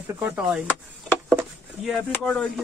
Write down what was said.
Apricot oil, ये apricot oil की।